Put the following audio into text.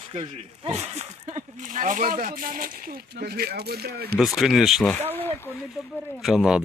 Скажи. На А вода? Рибалку на наступну. Скажи, а вода Безконечна Далеко не доберемо. Канада.